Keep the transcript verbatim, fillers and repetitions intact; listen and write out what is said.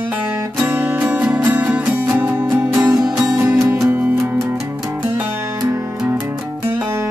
(no speech)